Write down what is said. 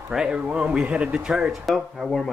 Right, everyone, we headed to church. I wore my